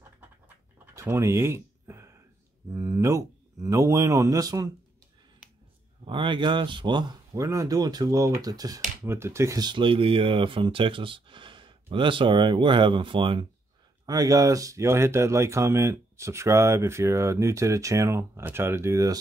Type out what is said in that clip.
28. Nope. No win on this one. All right, guys. Well, we're not doing too well with the tickets lately from Texas. Well, that's all right. We're having fun. All right, guys. Y'all hit that like, comment, subscribe if you're new to the channel. I try to do this.